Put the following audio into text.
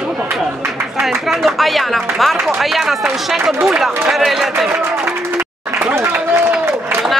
Sta entrando Ayana, Marco Ayana, sta uscendo Bulla per il Tempio. Non